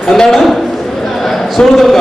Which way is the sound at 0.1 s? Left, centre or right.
Centre.